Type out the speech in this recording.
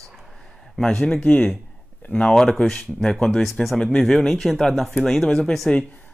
Imagina que na hora que eu, né, quando esse pensamento me veio, eu nem tinha entrado na fila ainda, mas eu pensei,